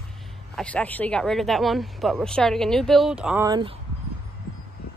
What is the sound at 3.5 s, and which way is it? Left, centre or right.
Speech, centre.